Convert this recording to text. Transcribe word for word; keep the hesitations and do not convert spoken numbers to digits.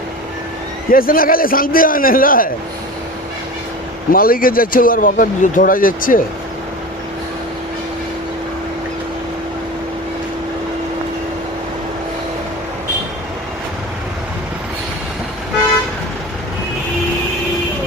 Case না খেলে শান্তি হয় না। মালিকের যাচ্ছে, ওর বাপের থোড়া যাচ্ছে।